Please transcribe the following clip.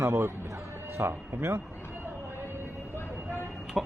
하나 먹을 겁니다. 자, 보면.